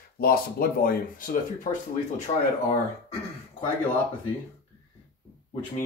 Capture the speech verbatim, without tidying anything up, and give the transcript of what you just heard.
Loss of blood volume. So the three parts of the lethal triad are coagulopathy, which means